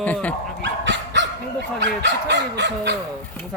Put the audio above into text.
여기 행복하게 초창기부터 공사.